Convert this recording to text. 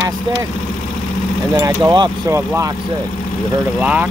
It, and then I go up so it locks in. You heard it lock?